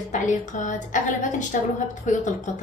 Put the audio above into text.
التعليقات أغلبها كنشتغلوها بخيوط القطن.